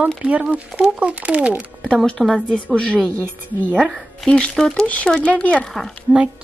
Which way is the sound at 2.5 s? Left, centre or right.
Left.